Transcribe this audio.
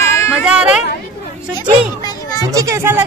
मजा आ रहा है? सुची सुची कैसा लग?